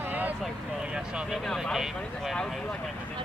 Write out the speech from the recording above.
It's like 12. Yeah, Sean, there was a game when I was playing with.